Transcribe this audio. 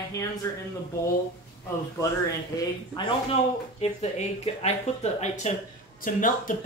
My hands are in the bowl of butter and egg. I don't know if the egg, I put the, I to melt the